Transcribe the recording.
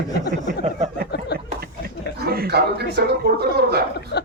कारण की सगळं पोर्टलवर झालं.